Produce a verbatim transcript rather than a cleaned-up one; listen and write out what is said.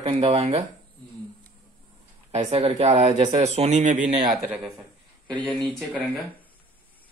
Button दबाएंगे, ऐसा करके आ रहा है, जैसे सोनी में भी नहीं आते रहते सर। फिर ये नीचे करेंगे।